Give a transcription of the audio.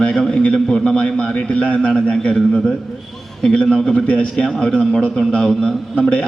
വേഗം എങ്കിലും പൂർണ്ണമായും മാറിയിട്ടില്ല എന്നാണ് ഞാൻ കരുതുന്നത്. എങ്കിലും നമുക്ക് പ്രത്യാശിക്കാം അവർ നമ്മോടൊപ്പം ഉണ്ടാവുന്ന. നമ്മുടെ.